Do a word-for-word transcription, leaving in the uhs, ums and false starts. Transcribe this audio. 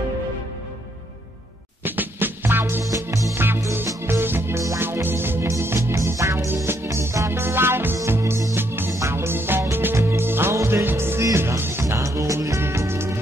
Audek sirāk távol.